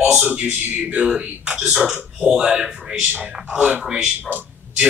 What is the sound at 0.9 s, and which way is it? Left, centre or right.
Speech, right.